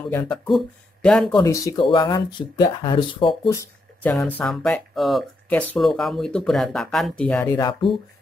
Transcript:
Yang teguh, dan kondisi keuangan juga harus fokus, jangan sampai cash flow kamu itu berantakan di hari Rabu.